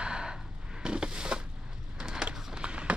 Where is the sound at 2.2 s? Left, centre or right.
Right.